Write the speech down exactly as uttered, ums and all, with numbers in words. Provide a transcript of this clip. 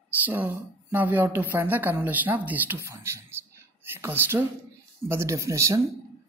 So now we have to find the convolution of these two functions equals to, by the definition.